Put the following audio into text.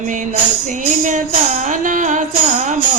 તમે નરસિંહ મહેતાના.